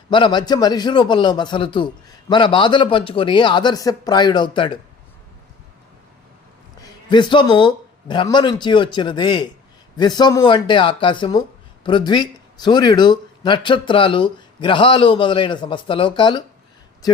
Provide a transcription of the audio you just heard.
మన మధ్య మనిషి రూపంలో మసలుతూ మన బాధలు పంచుకొని ఆదర్శప్రాయుడవుతాడు. విశ్వము బ్రహ్మ నుంచి వచ్చినదే. విశ్వము అంటే ఆకాశము, పృథ్వీ, సూర్యుడు, నక్షత్రాలు, గ్రహాలు మొదలైన సమస్త లోకాలు.